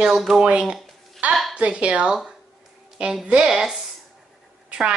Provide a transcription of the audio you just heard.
Going up the hill, and this triangle.